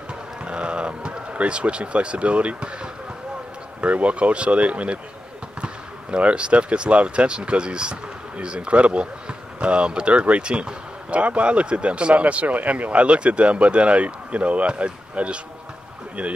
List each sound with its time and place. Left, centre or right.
0.5 s speech: right